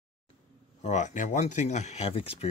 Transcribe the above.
Alright, now one thing I have experienced.